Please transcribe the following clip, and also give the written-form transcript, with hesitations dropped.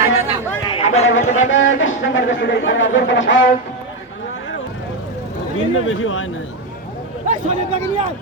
আবার হতে পারে 10 নম্বর খেলোয়াড় দুর্বল শট। ভিন্ন বেশি হয় নাই।